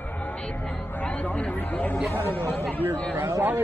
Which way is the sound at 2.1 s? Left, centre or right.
Left.